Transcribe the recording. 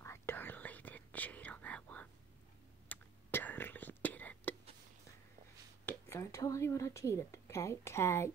I totally didn't cheat on that one. Totally didn't. Don't tell anyone I cheated, okay? Okay.